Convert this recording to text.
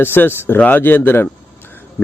SS Rajendran.